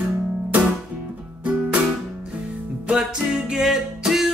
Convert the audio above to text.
But to get to